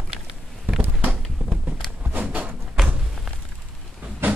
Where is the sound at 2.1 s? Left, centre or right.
Right.